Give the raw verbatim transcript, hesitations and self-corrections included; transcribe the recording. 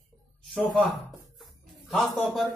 Sofa, खास तौर पर।